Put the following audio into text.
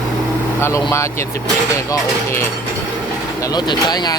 ถ้าลงมา 77เนี่ยก็โอเค แต่รถจะใช้งาน